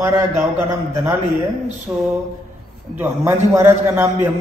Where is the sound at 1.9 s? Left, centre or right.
Centre.